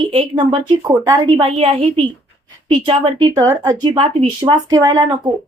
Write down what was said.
एक नंबरची खोटारडी बाई आहे ती. तिच्यावरती तर अजिबात विश्वास ठेवायला नको.